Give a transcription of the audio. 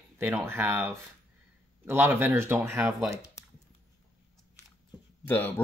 They don't have, a lot of vendors don't have like the